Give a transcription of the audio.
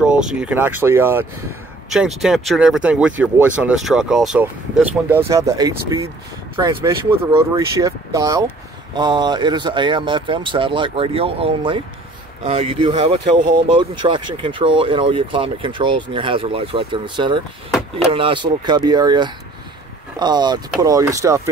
So you can actually change temperature and everything with your voice on this truck also. This one does have the 8-speed transmission with a rotary shift dial. It is an AM/FM satellite radio only. You do have a tow haul mode and traction control and all your climate controls and your hazard lights right there in the center. You got a nice little cubby area to put all your stuff.